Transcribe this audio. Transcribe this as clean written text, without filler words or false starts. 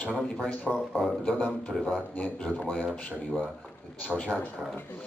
Szanowni Państwo, dodam prywatnie, że to moja przemiła sąsiadka.